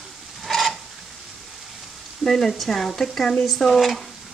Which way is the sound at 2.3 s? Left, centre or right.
Centre.